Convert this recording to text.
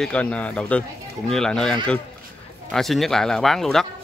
Kênh đầu tư cũng như là nơi an cư. Xin nhắc lại là bán lô đất.